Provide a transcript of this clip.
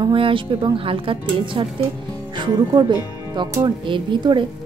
হয়ে আসবে এবং হালকা তেল ছাড়তে শুরু করবে, তখন এর ভিতরে